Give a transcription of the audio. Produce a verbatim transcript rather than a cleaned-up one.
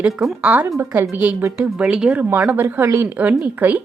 இருக்கும் ஆரம்ப கல்வியை விட்டு வெளியேறும் மாணவர்களின் எண்ணிக்கை.